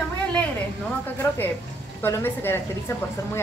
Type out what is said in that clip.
Muy alegres, ¿no? Acá creo que Colombia se caracteriza por ser muy